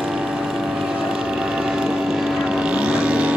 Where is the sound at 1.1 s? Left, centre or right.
Centre.